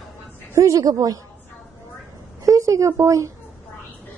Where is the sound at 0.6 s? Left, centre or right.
Right.